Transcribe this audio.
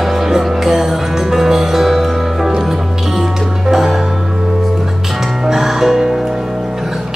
Le cœur de bonheur ne me quitte pas, ne me quitte pas, ne me.